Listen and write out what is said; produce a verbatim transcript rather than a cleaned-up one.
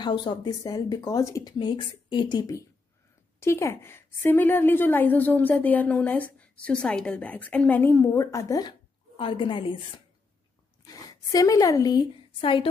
House of the cell because it makes A T P. ठीक है, similarly जो lysosomes है, they are known as suicidal bags and many more other organelles. Similarly, cyto